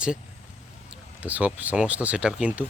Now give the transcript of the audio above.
তো সমস্ত সেট কিন্তু।